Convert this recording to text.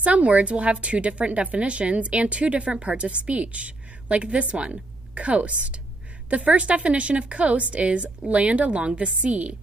Some words will have two different definitions and two different parts of speech, like this one, coast. The first definition of coast is land along the sea.